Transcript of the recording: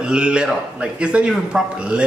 Little. Like, is that even proper?